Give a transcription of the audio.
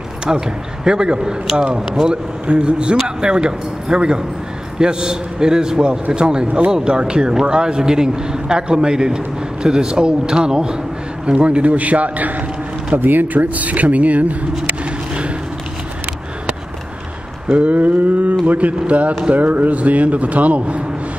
Okay, here we go. Hold it. Zoom out. There we go. There we go. Yes, it is. Well, it's only a little dark here. Where eyes are getting acclimated to this old tunnel. I'm going to do a shot of the entrance coming in. Oh, look at that. There is the end of the tunnel.